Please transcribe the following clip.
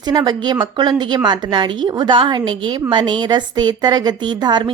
ಬಗ್ಗೆ ಮಕ್ಕಳೊಂದಿಗೆ ಮಾತನಾಡಿ. ಉದಾಹರಣೆಗೆ ಮನೆ, ರಸ್ತೆ, ತರಗತಿ, ಧಾರ್ಮಿಕ.